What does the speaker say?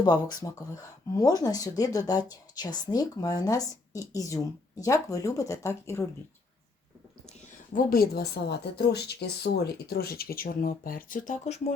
Добавок смакових. Можна сюди додати часник, майонез і ізюм. Як ви любите, так і робіть. В обидва салати трошечки солі і трошечки чорного перцю також можна.